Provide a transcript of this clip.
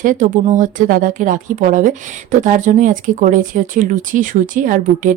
তো বুনু হচ্ছে দাদাকে রাখি পরাবে, তো তার জন্যই আজকে করেছি হচ্ছে লুচি, সুজি আর বুটের।